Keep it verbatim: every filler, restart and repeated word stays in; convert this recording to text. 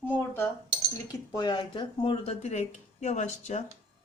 Mor da likit boyaydı. Moru da direkt yavaşça.